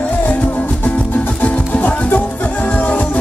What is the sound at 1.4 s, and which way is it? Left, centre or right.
Music, left.